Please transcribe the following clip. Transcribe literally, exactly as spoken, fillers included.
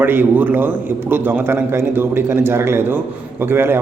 ఈ ఊర్లో ఎప్పుడూ దొంగతనం కానీ దోపిడీ కానీ జరగలేదు. ఒకవేళ.